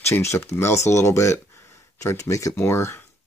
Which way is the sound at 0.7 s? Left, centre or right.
Left.